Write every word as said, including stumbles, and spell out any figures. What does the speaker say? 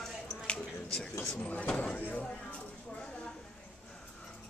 Check this mug out, yo.